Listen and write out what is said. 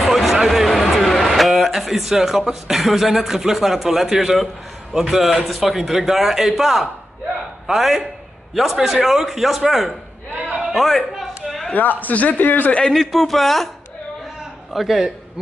Foto's uitdelen natuurlijk. Even iets grappigs. We zijn net gevlucht naar het toilet hier zo. Want het is fucking druk daar. Hey pa! Ja. Hi! Jasper is hier ook. Jasper! Ja. Hoi! Ja, ze zitten hier zo. Hey, niet poepen hè? Oké.